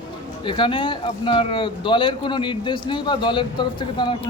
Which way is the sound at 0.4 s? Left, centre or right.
Left.